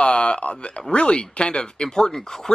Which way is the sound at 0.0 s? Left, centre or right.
Left.